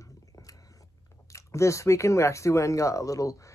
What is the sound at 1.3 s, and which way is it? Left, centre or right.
Speech, left.